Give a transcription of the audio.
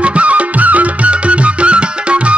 (no speech)